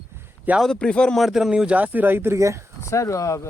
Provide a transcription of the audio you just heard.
ಯಾವುದು ಪ್ರಿಫರ್ ಮಾಡ್ತೀರಾ ನೀವು ಜಾಸ್ತಿ ರೈತರಿಗೆ? ಸರ್.